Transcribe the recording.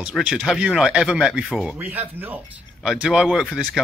Richard, have you and I ever met before? We have not. Do I work for this company?